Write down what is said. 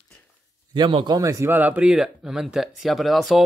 Vediamo come si va ad aprire. Ovviamente si apre da sopra.